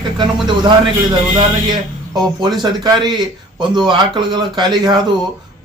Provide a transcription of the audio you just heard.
ಕಣ್ಣು ಮುಂದೆ ಉದಾಹರಣೆಗಳಿದ್ದಾವೆ. ಉದಾಹರಣೆಗೆ ಒಬ್ಬ ಪೊಲೀಸ್ ಅಧಿಕಾರಿ ಒಂದು ಆಕಳುಗಳ ಕಾಲಿಗೆ ಹಾದು.